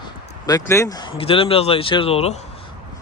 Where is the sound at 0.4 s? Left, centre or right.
Centre.